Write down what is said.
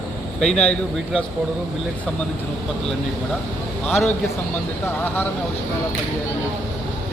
Pain oil, wheatgrass powder, millet సంబంధించిన ఉత్పత్తులన్నీ కూడా ఆరోగ్య సంబంధిత ఆహారమే ఔషధంలా పనిచేయాలని.